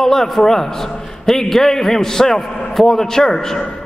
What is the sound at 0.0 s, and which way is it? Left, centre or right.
A man's voice, centre.